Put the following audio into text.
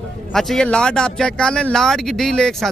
अच्छा, ये लाड आप चेक कर लें, लाड की डील एक साथ।